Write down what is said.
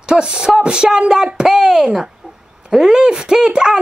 To suction that pain. Lift it and